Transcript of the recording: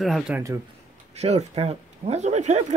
Still have time to shoot. Where's my paper?